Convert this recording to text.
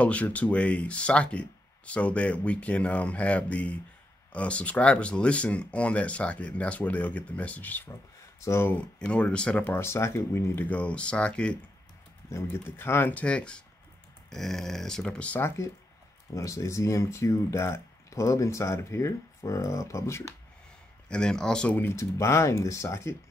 Publisher to a socket so that we can have the subscribers listen on that socket, and that's where they'll get the messages from. So in order to set up our socket, we need to go socket, then we get the context and set up a socket. I'm going to say zmq.pub inside of here for a publisher. And then also we need to bind this socket.